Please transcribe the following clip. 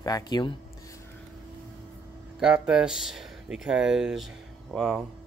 Vacuum. Got this because, well,